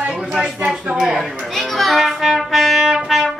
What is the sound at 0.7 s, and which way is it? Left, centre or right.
Speech, centre.